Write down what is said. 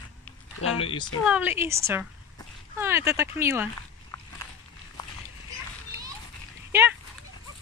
Lovely Easter. Lovely Easter. А, это так мило. Yeah.